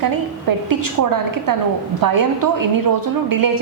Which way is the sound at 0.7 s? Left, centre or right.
Right.